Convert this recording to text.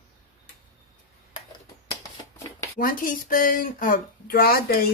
1 teaspoon of dried basil.